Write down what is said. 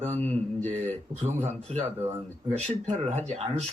이제 부동산 투자든 그러니까 실패를 하지 않을 수.